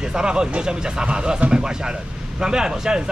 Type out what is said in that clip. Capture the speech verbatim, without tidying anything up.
三百块，你啥物食三百多，三百块虾仁，人欲爱无虾仁。